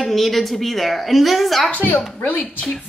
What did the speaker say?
Needed to be there. And this is actually a really cheap